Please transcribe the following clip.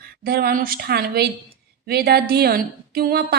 धर्मानुष्ठान, वेदाध्ययन किंवा.